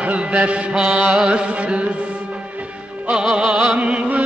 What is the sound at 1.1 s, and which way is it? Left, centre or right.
Music, centre.